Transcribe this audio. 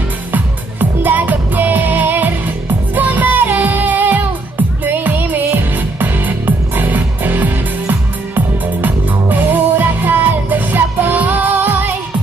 Dacă pierd, spun mereu, nu-i nimic. Una caldă și apoi.